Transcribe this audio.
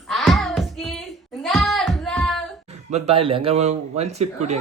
ಮತ್ ಬಾಯಿಲಿ ಹಂಗ ಒಂದ್ ಸಿಪ್ ಕುಡಿ.